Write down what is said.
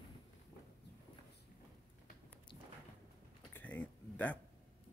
Okay, that.